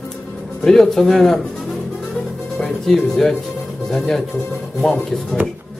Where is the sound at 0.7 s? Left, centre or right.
Centre.